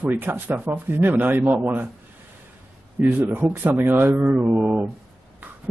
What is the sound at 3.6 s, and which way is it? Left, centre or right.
Speech, right.